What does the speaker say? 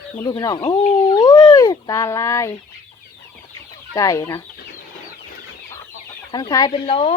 มึงดูพี่น้อง โอ้ย ตาลาย ไก่นะ คันขายเป็นโล